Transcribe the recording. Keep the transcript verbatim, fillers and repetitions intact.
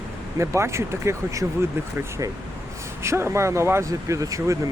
Не бачать таких очевидних речей. Що я маю на увазі під очевидними?